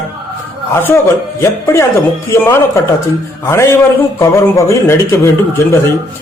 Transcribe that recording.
அசோகன் எப்படி அந்த முக்கியமான கட்டத்தில் அனைவரையும் கவரும் வகையில் நடிக்க வேண்டும் என்பதை